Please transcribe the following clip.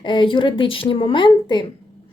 юридичні моменти.